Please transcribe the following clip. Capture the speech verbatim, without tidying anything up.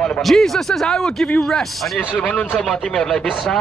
Jesus says, "I will give you rest." अनि यसो भन्नुहुन्छ, म तिमीहरूलाई विश्राम।